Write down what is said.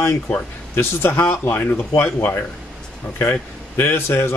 Cord. This is the hot line or the white wire. Okay, this has